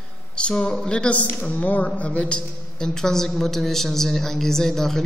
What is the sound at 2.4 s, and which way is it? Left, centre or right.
A woman's voice, centre.